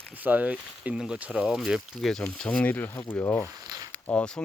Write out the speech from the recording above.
쌓여 있는 것처럼 예쁘게 좀 정리를 하고요.